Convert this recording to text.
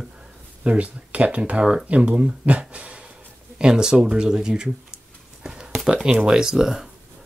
There's the Captain Power emblem and the Soldiers of the Future. But anyways, the